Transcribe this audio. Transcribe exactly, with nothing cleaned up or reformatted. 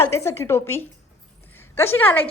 घालते सखी टोपी? कशी घालायची?